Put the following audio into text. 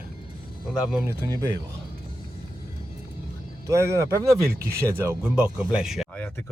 No dawno mnie tu nie było. Tutaj na pewno wilki siedzą głęboko w lesie. A ja tylko